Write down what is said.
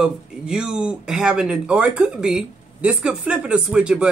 you having to, or it could be, this could flip it or switch it, but